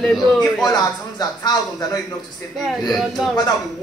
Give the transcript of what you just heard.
If all our tongues are thousands, are not enough to say thank you. Father, we.